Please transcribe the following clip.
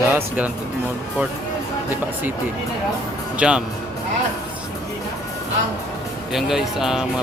Sa Grand Mall Port, Lipa City. Jam. Yan guys, ang mga